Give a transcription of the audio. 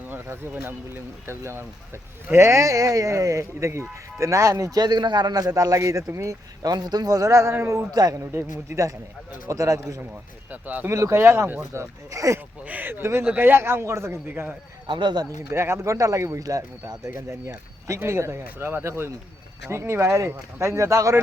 চাচি কই নাম বলে এটা বলে আমার মুখ থাকে। হে, এটা কি? তো না, নিশ্চয় তো কোনো কারণ আছে, তার লাগি এটা তুমি এখন তুমি ফজর আজানের সময় উঠতা কেনে, উঠে মুতিতা কেনে অত রাত সময়? এটা তো তুমি লুকাইয়া কাম করছো, তুমি লুকাইয়া কাম করছো কিন্তু আমরা জানি, কিন্তু এক আধ ঘন্টা লাগি বইছলা মুতাত, এখান জানি আর। ঠিক নি কথা? তোরা বাদে কইমু। ঠিক নি ভাই রে? তাইন যেতা করে।